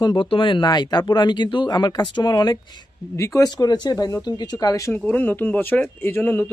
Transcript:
বর্তমানে নাই। তারপর আমি কিন্তু আমার কাস্টমার অনেক রিকোয়েস্ট করেছে, ভাই নতুন কিছু কালেকশন করুন নতুন বছরে, এই জন্য নতুন।